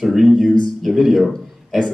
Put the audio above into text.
To reuse your video. As